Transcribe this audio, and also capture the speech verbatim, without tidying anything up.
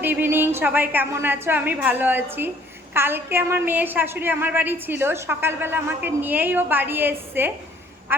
Evening, সবাই কেমন আছো? আমি ভালো আছি। কালকে আমার মেয়ের শাশুড়ি আমার বাড়ি ছিল, সকালবেলা আমাকে নিয়েই ও বাড়ি এসছে।